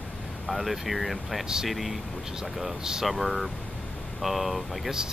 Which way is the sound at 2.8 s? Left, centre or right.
Centre.